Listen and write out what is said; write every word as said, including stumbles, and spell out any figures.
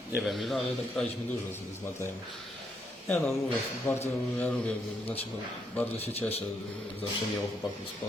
Nie wiem ile, ale tak graliśmy dużo z, z Matejem. Ja no mówię, bardzo, ja lubię, znaczy no, bardzo się cieszę, zawsze miło chłopaków.